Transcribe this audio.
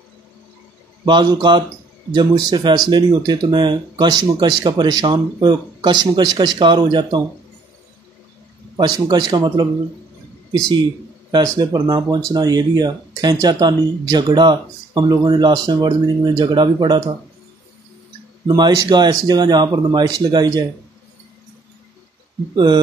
बाज़ औक़ात जब मुझसे फ़ैसले नहीं होते तो मैं कशमकश का शिकार हो जाता हूँ। कशमकश का मतलब किसी फ़ैसले पर ना पहुँचना, ये भी है। खींचा तानी, झगड़ा, हम लोगों ने last time word meaning में झगड़ा भी पढ़ा था। नुमाइश गाह, ऐसी जगह जहाँ पर नुमाइश लगाई जाए।